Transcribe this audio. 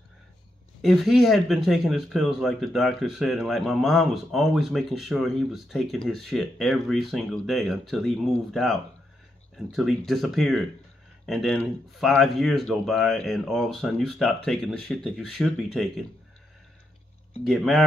If he had been taking his pills like the doctor said, and like my mom was always making sure he was taking his shit every single day until he moved out, until he disappeared. And then 5 years go by and all of a sudden you stop taking the shit that you should be taking. Get married.